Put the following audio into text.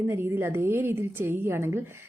രീതിയിൽ അതേ രീതിയിൽ ചെയ്യുകയാണെങ്കിൽ.